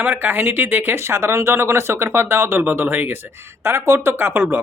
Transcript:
আমার কাহিনীটি দেখে সাধারণ জনগণের চোখের পর্দা অদল বদল হয়ে গেছে। তারা করতো কাপল ব্লগ।